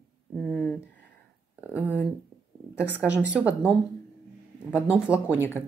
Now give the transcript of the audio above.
Так скажем, все в одном флаконе, как